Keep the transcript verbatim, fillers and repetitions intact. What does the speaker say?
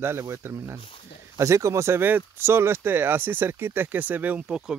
Dale, voy a terminar. Así como se ve, solo este, así cerquita es que se ve un poco.